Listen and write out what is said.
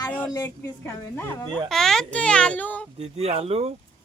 আর ও leg piece খাবে না? হ্যাঁ, তুই আলু। দিদি আলু।